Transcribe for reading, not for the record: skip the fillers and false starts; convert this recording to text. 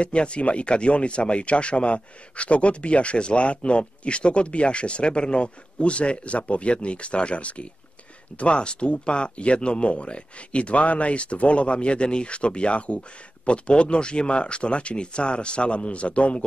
Petnjacima i kadionicama i čašama, što god bijaše zlatno i što god bijaše srebrno, uze zapovjednik stražarski. Dva stupa, jedno more i 12 volova mjedenih što bijahu pod podnožjima, što načini car Salamun za dom.